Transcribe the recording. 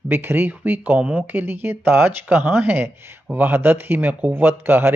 बिखरी हुई कौमों के लिए ताज कहाँ है? वहदत ही में क़ुव्वत का हर।